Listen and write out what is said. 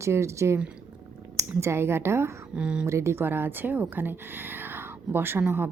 যে জায়গাটা রেডি করা আছে ওখানে বসানো হবে।